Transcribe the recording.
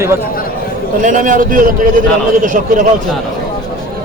তো নেন, আমি আরো 2000 টাকা দিয়ে দিলাম, আপনি যত শখ করে পালছেন।